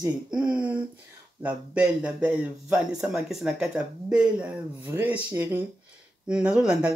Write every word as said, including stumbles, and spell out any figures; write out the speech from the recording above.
Mm, la belle, la belle Vanessa Makesi na kati ya belle vrai chérie. Nazolanda.